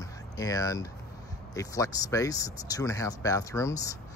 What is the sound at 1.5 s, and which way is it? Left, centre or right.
Speech, centre.